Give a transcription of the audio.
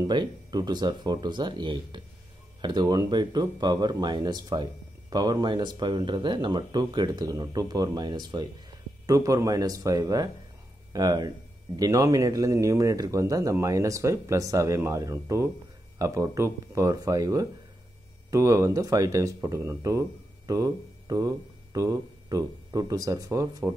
By 2 2 are 4 2 are 8. அடுத்து 1 by 2 power minus 5. Power minus 5ன்றதை நம்ம 2க்கு எடுத்துக்கணும். 2 power minus 5. 2 power minus 5 டினாமினேட்டர்லேருந்து நியூமினேட்டருக்கு வந்து அந்த மைனஸ் 5 ப்ளஸ்ஸாகவே மாறிடும். 2 அப்போது 2 பவர் 5 2வை வந்து 5 டைம்ஸ் போட்டுக்கணும். 2 2 2 2 2 2 2 are 4 4.